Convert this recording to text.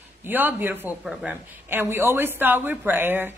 Your beautiful program. And we always start with prayer.